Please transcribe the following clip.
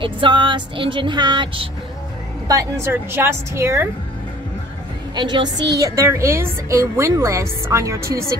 Exhaust, engine hatch, buttons are just here. And you'll see there is a windlass on your 264.